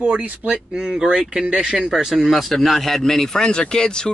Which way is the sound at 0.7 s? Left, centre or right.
Centre.